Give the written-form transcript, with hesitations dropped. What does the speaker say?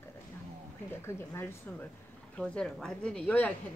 거든요. 근데 거기 말씀을 교재를 완전히 요약해.